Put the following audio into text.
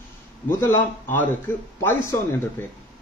முதலாம் ஆறுக்கு பைசோன் என்று பெயர்.